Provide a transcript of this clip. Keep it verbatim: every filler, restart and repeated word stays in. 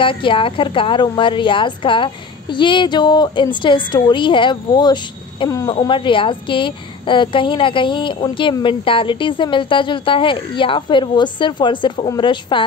कि आखिरकार उमर रियाज का ये जो इंस्टा स्टोरी है वो उमर रियाज के कहीं ना कहीं उनके मेंटालिटी से मिलता जुलता है या फिर वो सिर्फ और सिर्फ उमरश फैन।